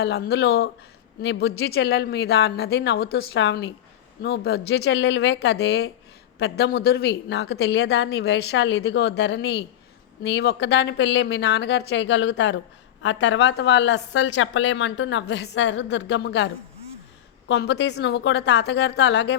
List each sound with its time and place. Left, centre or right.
0.0 s a woman's voice: left
17.5 s a woman's voice: left